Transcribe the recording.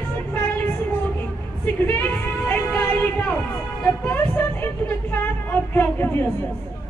Merely smoking cigarettes and daily downs the person into the trap of drug abusers.